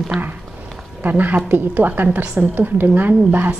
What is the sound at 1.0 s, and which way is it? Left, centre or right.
A woman's voice, right.